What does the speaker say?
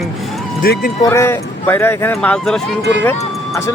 দু একদিন পরে বাইরে এখানে মাছ ধরা শুরু করবে। আসলে।